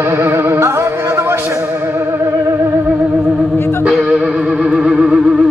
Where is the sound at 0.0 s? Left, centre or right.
Right.